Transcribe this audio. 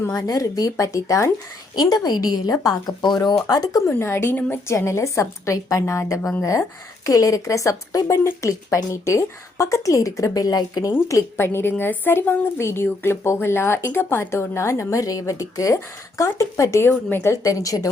Review பற்றி தான் இந்த வீடியோவில் பார்க்க போகிறோம். அதுக்கு முன்னாடி நம்ம சேனலை சப்ஸ்கிரைப் பண்ணாதவங்க கீழே இருக்கிற சப்ஸ்கிரைப் பட்டனை கிளிக் பண்ணிவிட்டு பக்கத்தில் இருக்கிற பெல் ஐக்கனையும் கிளிக் பண்ணிடுங்க. சரி வாங்க வீடியோக்குள்ளே போகலாம். இங்கே பார்த்தோன்னா நம்ம ரேவதிக்கு கார்த்திக் பற்றிய உண்மைகள் தெரிஞ்சதும்.